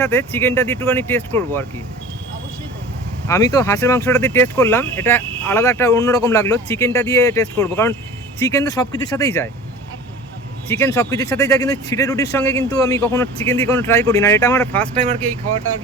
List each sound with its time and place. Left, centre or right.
0.0 s speech: centre
3.2 s speech: centre
10.7 s speech: centre